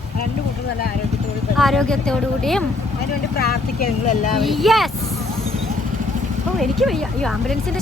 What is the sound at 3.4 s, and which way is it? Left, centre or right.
Speech, left.